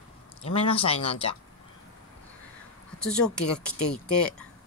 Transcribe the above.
やめなさい、なんちゃん。発情期が来ていて。